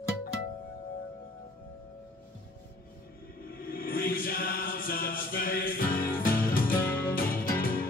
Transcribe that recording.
Reach out, touch faith.